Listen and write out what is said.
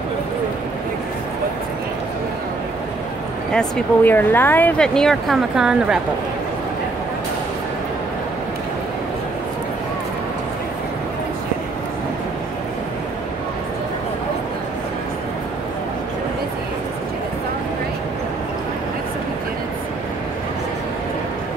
Yes, people, we are live at New York Comic Con, the wrap-up.